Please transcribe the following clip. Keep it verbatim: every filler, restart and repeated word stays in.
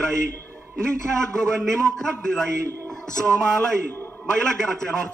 Ninkaa gobonnimo ka diday Soomaalay, ma ila garateen horta?